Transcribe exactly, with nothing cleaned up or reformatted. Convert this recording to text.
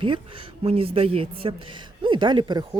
Мені здається. Ну і далі переходимо.